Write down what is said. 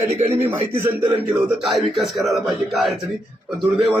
ठिकाणी मी माहिती संकलन केलं होतं, काय विकास करायला पाहिजे, काय अडचणी, पण दुर्दैवाने.